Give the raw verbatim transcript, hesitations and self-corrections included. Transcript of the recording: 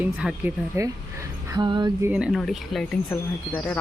ಹಾಕಿದ್ದಾರೆ. ಹಾಗೇನೆ ನೋಡಿ, ಲೈಟಿಂಗ್ಸ್ ಎಲ್ಲ ಹಾಕಿದ್ದಾರೆ.